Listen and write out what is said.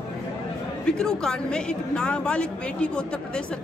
बिकरू कांड में एक नाबालिग बेटी को उत्तर प्रदेश सरकार।